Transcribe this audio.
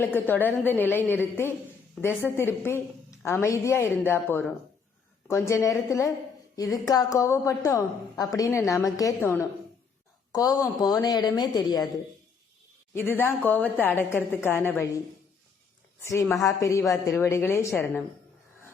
தொடர்ந்து நிலை நிறுத்தி திசை திருப்பி அமைதியா இருந்தா போறோம். கொஞ்ச நேரத்துல இதுக்கா கோவப்பட்டோம் அப்படின்னு நமக்கே தோணும். கோபம் போன இடமே தெரியாது. இதுதான் கோபத்தை அடக்கிறதுக்கான வழி. ஸ்ரீ மகாபெரிவா திருவடிகளே சரணம்.